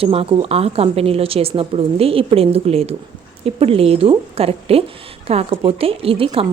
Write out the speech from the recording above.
మాకు ఆ కంపెనీలో చేసినప్పుడు ఉంది, ఇప్పుడు ఎందుకు లేదు? ఇప్పుడు లేదు, కరెక్టే. కాకపోతే ఇది.